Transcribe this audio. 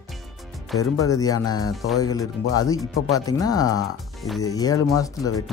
பெரும்பகுதியான தோகைகள் இருக்கும்போது அது இப்போ பார்த்திங்கன்னா இது 7 மாதத்தில் வெட்டின.